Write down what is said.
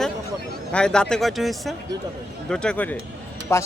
ভাই দাঁতে কয়টা হয়েছে? দুটা করে।